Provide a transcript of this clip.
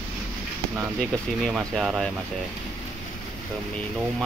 Nanti ke sini Mas ya arahnya Mas ya. Ke minuman.